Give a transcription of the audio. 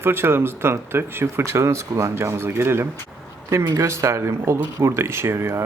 Fırçalarımızı tanıttık. Şimdi fırçaları nasıl kullanacağımıza gelelim. Demin gösterdiğim oluk burada işe yarıyor.